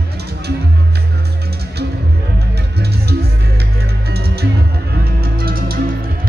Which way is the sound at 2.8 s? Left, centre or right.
Right.